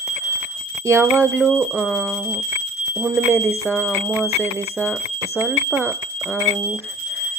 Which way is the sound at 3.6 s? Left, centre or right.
Left.